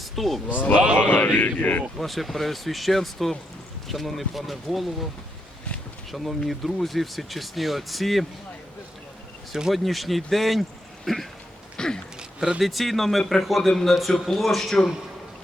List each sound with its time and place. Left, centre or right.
0.0 s speech: centre
0.4 s speech: left
0.9 s speech: left
1.4 s speech: left
2.0 s speech: centre
6.1 s speech: centre
9.7 s speech: centre
11.8 s a sound: centre
12.5 s speech: centre